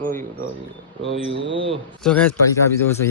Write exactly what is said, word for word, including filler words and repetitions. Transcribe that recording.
રોયું રોયું રોયું. તો ગાઈસ, પડીકા બી જોવો.